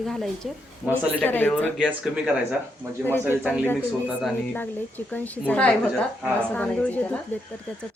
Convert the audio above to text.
घालायचे. मसाले टाकल्यावर गॅस कमी करायचा, म्हणजे मसाले चांगले मिक्स होतात आणि लागले चिकन शिजायला. फ्राय होतात. असं बनायचं तांदूळ जे त्याला. धुतलेत तर त्याचा.